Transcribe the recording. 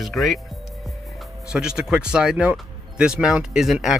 Is great. So just a quick side note, this mount isn't